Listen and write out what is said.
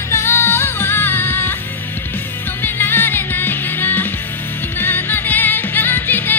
は止められないから、今まで感じて。